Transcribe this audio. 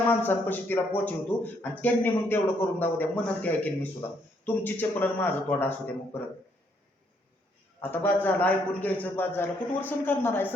माणसांपाशी तिला पोचवतो आणि त्यांनी मग तेवढं करून दाखवू द्या, म्हणाल ते ऐकेन मी सुद्धा. तुमची चप्पल आणि माझं तोंड असू द्या. मग परत आता बाद झालं, ऐकून घ्यायचं बाद झालं. कुठं सण करणार आहे?